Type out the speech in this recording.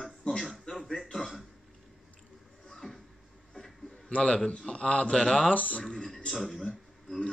Może. Trochę. Na lewym. A teraz? Co robimy?